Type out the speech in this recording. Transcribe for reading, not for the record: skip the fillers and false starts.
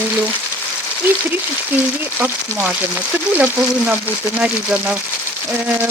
І трішечки її обсмажимо. Цибуля повинна бути нарізана.